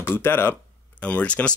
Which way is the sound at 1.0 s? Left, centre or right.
Centre.